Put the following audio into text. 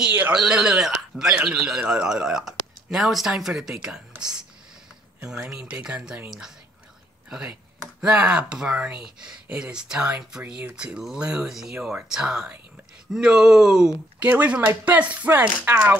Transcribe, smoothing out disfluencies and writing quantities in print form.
Now it's time for the big guns. And when I mean big guns, I mean nothing, really. Okay. Ah, Barney, it is time for you to lose your time. No! Get away from my best friend! Ow!